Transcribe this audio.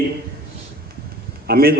Amit.